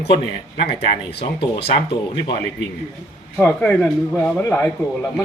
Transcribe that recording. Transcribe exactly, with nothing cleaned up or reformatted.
คนเนี่ยร่างอาจารย์นี่สองตัวสามตัวนี่พอเล็กวิ่ง พ่อเคยนั่นว่ามันหลายตัวละมัน